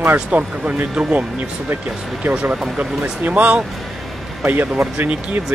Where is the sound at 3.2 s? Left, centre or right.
Right.